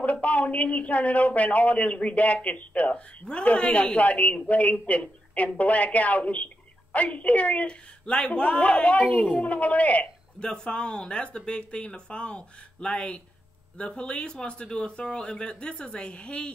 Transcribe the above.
The phone, then he turned it over and all this redacted stuff. Right. Stuff he done tried to erase and black out. And are you serious? Like, why? Why are you doing all of that? The phone. That's the big thing, the phone. Like, the police wants to do a thorough investigation. This is a hate